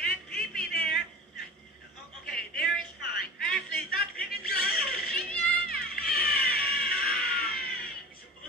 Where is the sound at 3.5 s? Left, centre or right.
Left.